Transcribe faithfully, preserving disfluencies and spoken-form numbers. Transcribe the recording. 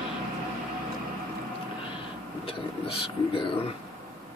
Tighten the screw down.